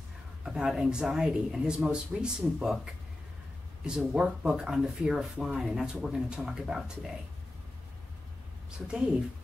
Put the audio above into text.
About anxiety, and his most recent book is a workbook on the fear of flying, and that's what we're going to talk about today. So Dave,